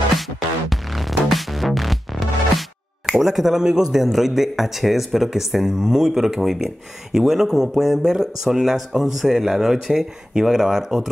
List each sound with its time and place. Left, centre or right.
0.1 s music: centre
3.2 s speech: centre